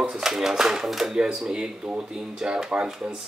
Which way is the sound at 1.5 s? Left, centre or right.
Centre.